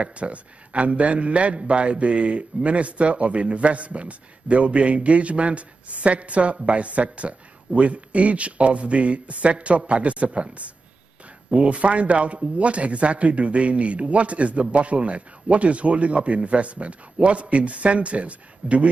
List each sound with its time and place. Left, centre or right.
0.0 s a man's voice: right